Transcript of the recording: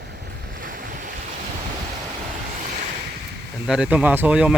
Ganda rito mga soyo.